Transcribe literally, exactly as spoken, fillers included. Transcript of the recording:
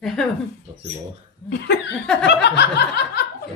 Not too more.